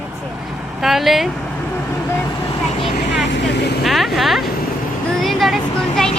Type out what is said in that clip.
তাহলে হ্যাঁ হ্যাঁ, দুদিন ধরে স্কুল যাইনি।